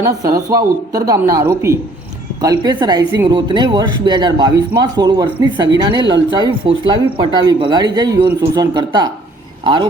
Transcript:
સરસવા ઉત્તર ગામના આરોપી કલ્પેશ રાયસિંગ રોતને વર્ષ 2022માં 16 વર્ષની સગીરાને લલચાવી, ફોસલાવી, પટાવી, ભગાડી જઈ યૌન શોષણ કરતા આરોપી.